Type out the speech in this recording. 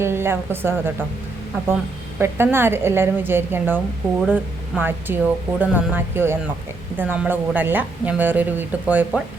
എല്ലാവർക്കും സ്വാഗതം കേട്ടോ. അപ്പം പെട്ടെന്ന് എല്ലാവരും വിചാരിക്കുന്നുണ്ടാവും കൂട് മാറ്റിയോ കൂട് നന്നാക്കിയോ എന്നൊക്കെ. ഇത് നമ്മളെ കൂടല്ല, ഞാൻ വേറൊരു വീട്ടിൽ പോയപ്പോൾ.